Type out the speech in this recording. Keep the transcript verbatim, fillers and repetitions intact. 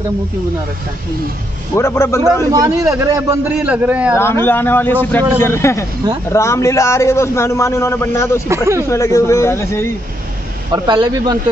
मुंह क्यों बना रखा है? पूरा पूरा बंदर हनुमान ही लग रहे हैं, बंदर ही लग रहे हैं। रामलीला आने वाली है, उसकी प्रैक्टिस कर रहे हैं। रामलीला आ रही है तो उसमें हनुमान उन्होंने बनना है, तो उसकी प्रैक्टिस में लगे हुए हैं पहले से ही। और पहले भी बनते।